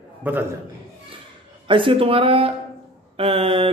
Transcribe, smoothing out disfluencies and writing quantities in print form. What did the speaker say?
बदल जाला। ऐसे तुम्हारा।